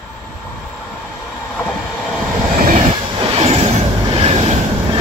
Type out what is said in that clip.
(no speech)